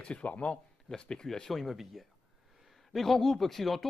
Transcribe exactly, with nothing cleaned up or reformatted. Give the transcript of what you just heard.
Accessoirement la spéculation immobilière. Les grands groupes occidentaux